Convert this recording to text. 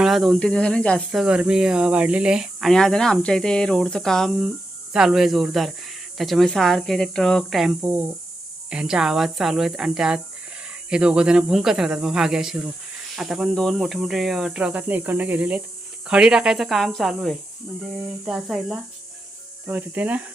मला 2-3 दिवसांनी जास्त गरमी वाढलेली आहे आणि आज ना आमच्या इथे रोडचं काम चालू आहे जोरदार. त्याच्यामुळे सारखे ते ट्रक, टेम्पो ह्यांचे आवाज चालू आहेत आणि त्यात हे दोघंजणं भुंकत राहतात. मग भाग्या शिरू. आता पण दोन मोठे मोठे ट्रकात इकडनं गेलेले आहेत. खडी टाकायचं काम चालू आहे, म्हणजे त्या साईडला बघा तिथे ना.